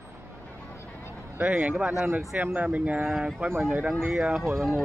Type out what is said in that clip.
Đây hình ảnh các bạn đang được xem là mình quay mọi người đang đi hội và ngồi.